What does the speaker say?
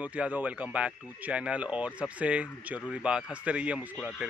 Yadav, welcome back to channel. और सबसे ज़रूरी बात, हंसते रहिए, मुस्कुराते।